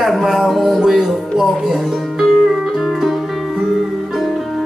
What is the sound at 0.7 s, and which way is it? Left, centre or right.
Speech, centre.